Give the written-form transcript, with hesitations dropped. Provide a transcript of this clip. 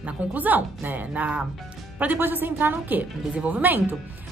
Na conclusão, né? Para depois você entrar no quê? No desenvolvimento.